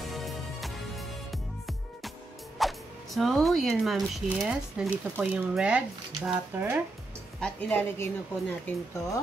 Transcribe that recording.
So, yan ma'am Shias, nandito po yung red butter. At ilalagay na po natin to.